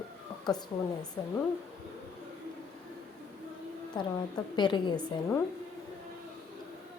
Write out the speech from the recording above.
ఒక స్పూన్ వేసాను. తర్వాత పెరుగు వేసాను.